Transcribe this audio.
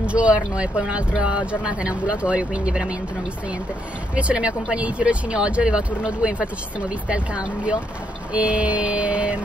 Giorno e poi un'altra giornata in ambulatorio, quindi veramente non ho visto niente. Invece la mia compagna di tirocinio oggi aveva turno 2, infatti ci siamo viste al cambio e.